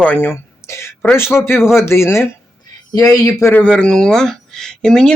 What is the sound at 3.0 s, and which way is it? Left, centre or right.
Speech, left.